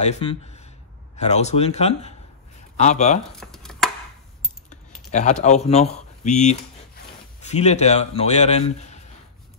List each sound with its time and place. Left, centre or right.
0.0 s speech: centre
3.3 s a sound: centre
4.6 s speech: left